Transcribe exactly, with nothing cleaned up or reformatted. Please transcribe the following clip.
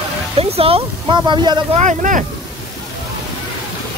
Think so? មកបាវាទៅក៏ឯងមែនទេ?